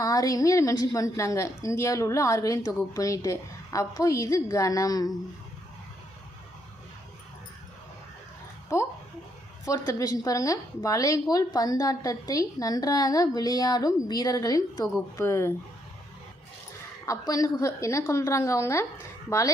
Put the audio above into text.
ஆறையுமே இதில் மென்ஷன் பண்ணிட்டாங்க, இந்தியாவில் உள்ள ஆறுகளின் தொகுப்புன்னுட்டு. அப்போது இது கணம். இப்போது ஃபோர்த் சப்டிவிஷன் பாருங்கள். வளைகோல் பந்தாட்டத்தை நன்றாக விளையாடும் வீரர்களின் தொகுப்பு. அப்போ என்ன சொல்கிறாங்க அவங்க?